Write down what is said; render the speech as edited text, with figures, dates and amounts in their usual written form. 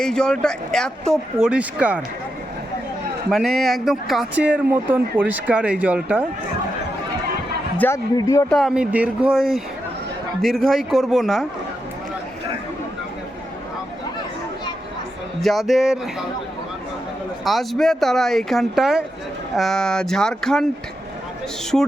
এই জলটা এত পরিষ্কার, মানে একদম কাচের মতন পরিষ্কার এই জলটা। যাক, ভিডিওটা আমি দীর্ঘই করব না। যাদের আসবে তারা এখানটায় ঝাড়খণ্ড।